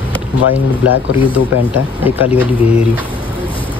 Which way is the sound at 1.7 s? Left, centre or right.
Centre.